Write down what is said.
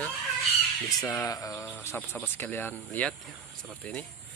Bisa sahabat-sahabat sekalian lihat ya, seperti ini.